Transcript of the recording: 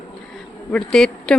ഇവിടുത്തെ ഏറ്റവും